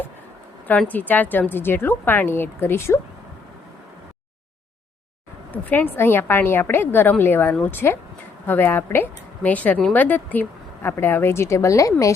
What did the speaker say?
3થી 4 ચમચી જેટલું પાણી એડ કરીશું. તો ફ્રેન્ડ્સ, અહીંયા પાણી આપણે ગરમ લેવાનું છે. હવે આપણે મેશરની મદદથી આપણે આ વેજીટેબલને મેશ.